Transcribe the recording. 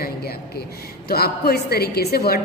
जाएंगे आपके। तो आपको इस तरीके से वर्ड।